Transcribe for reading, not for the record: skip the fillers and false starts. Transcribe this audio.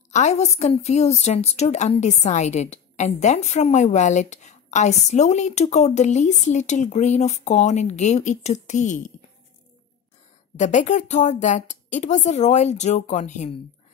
I was confused and stood undecided, and then from my wallet I slowly took out the least little grain of corn and gave it to thee. The beggar thought that it was a royal joke on him.